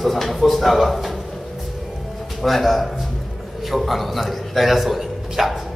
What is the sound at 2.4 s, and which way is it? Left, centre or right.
A man's voice, centre.